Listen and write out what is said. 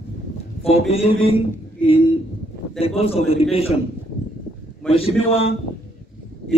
For believing in the cause of education. Mheshimiwa.